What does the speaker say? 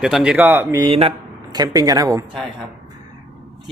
เดี๋ยวตอนเย็นก็มีนัดแคมปิ้งกันนะครับผม ใช่ครับ